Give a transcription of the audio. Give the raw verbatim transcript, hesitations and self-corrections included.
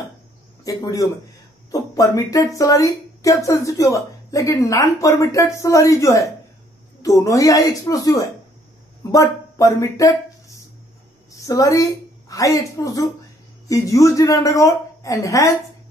एक वीडियो में। तो permitted slurry cap sensitive होगा, लेकिन non permitted slurry जो है दोनों ही हाई एक्सप्लोसिव है, but permitted slurry high explosive is used in underground and hence.